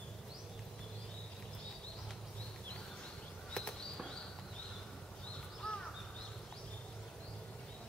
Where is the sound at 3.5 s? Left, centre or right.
Centre.